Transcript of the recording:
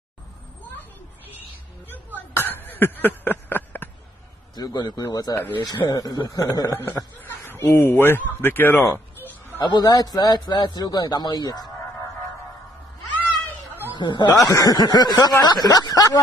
Треугольник хуй вот так, видишь. Ой, дикера. Абу, лац, лац, лац, треугольник, там мои. Да.